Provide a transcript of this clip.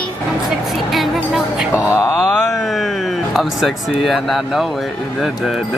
I'm sexy and I know it. I'm sexy and I know it.